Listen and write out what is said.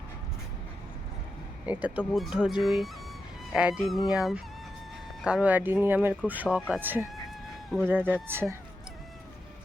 এটা তো বুদ্ধজুই, অ্যাডিনিয়াম। কারো অ্যাডিনিয়ামের খুব শখ আছে বোঝা যাচ্ছে।